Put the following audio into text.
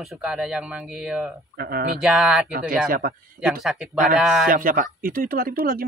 Suka ada yang manggil mijat gitu, Oke, siapa? Yang sakit badan. Siap, siap, Pak. Itu Latif tuh lagi.